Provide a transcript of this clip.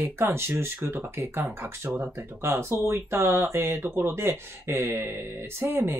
血管収縮とか血管拡張だったりとか、そういったところで、生命